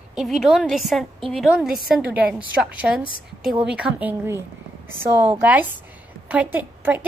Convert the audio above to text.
If you don't listen to their instructions, they will become angry. So guys, practice.